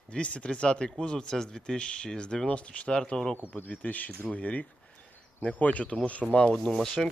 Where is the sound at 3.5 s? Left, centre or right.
Left.